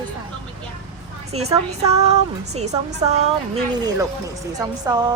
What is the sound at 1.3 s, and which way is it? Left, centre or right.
A woman's voice, centre.